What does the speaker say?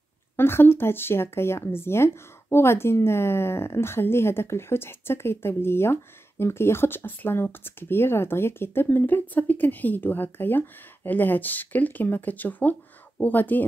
نخلط هادشي هكايا مزيان وغادي نخلي هذاك الحوت حتى كيطيب ليا، يعني ما كياخذش أصلا وقت كبير، راه دغيا كيطيب. من بعد صافي كنحيدو هكايا على هذا الشكل كما كتشوفوا، وغادي.